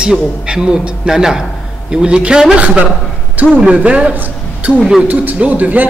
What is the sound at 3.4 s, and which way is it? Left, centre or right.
Speech, right.